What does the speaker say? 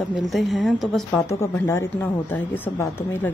मिलते हैं तो बस बातों का भंडार इतना होता है कि सब बातों में ही लगे।